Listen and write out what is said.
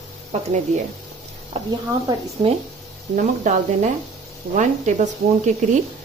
पकने दिया है। अब यहाँ पर इसमें नमक डाल देना है 1 टेबलस्पून के करीब।